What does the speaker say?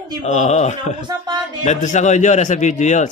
Hindi mo ako kinausap pa. Nandun sa konyo, nasa video yun.